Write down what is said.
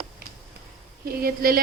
हे घेतलेले.